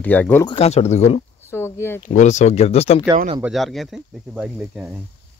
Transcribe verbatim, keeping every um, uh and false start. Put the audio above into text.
गोलू को कहाँ छोड़ दी? गोलू सो गया। गोलू सो गया। दोस्तों हम क्या हो ना, हम बाजार गए थे, देखिए बाइक लेके आए हैं।